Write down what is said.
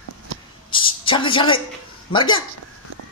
چھڈ دے، چھڈ دے، مر گیا۔